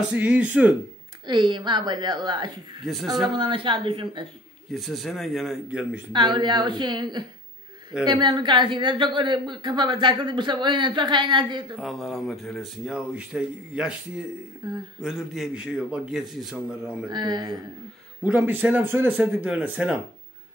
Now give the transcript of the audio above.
Nasıl iyisin? İyiyim ha böyle Allah'a şükür. Allah bundan aşağı düşürmez. Geçen sene gene gelmiştim. Ha oraya o şeyin. Evet. Emre'nin karşısında çok öyle kafama takıldı bu sabah öyle çok kaynatıyordum. Allah rahmet eylesin. Ya işte yaşlı ölür diye bir şey yok. Bak genç insanlar rahmetli oluyor. Buradan bir selam söyle sevdiklerine selam.